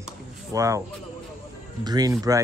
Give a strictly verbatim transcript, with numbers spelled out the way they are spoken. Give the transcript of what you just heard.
Wow. Green bright.